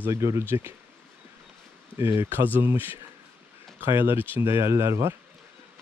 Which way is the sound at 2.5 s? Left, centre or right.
Right.